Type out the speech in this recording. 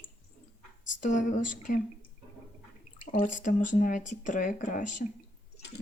столові ложки. Оцта, може навіть і 3 краще.